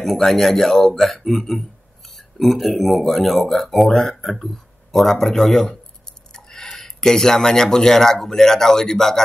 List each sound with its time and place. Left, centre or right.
0.0 s speech: centre